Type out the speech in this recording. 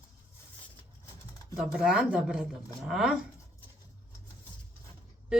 Dobra, dobra, dobra.